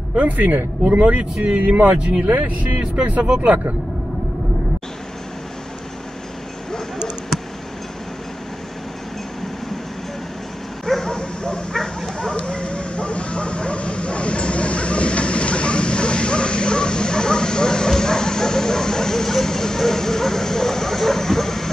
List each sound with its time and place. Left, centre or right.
0.1 s speech: right
0.6 s speech: right
1.4 s speech: right
1.8 s speech: right
3.2 s speech: right
11.1 s bow-wow: left
11.7 s bow-wow: centre